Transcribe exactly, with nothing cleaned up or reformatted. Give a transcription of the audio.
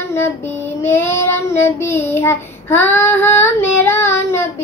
नबी मेरा नबी है, हाँ हाँ मेरा नबी।